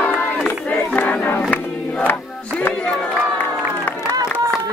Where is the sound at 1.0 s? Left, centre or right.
Left.